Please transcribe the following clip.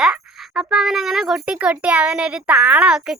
അപ്പം അവനങ്ങനെ കൊട്ടി കൊട്ടി അവനൊരു താളമൊക്കെ.